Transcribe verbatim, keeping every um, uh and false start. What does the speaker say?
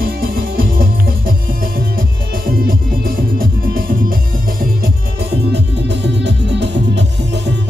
(no speech)